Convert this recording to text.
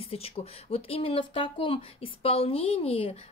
Кисточку. Вот именно в таком исполнении.